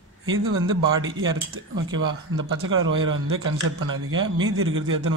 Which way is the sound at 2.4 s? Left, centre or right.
Right.